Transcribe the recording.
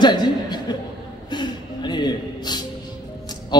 알지? 아니.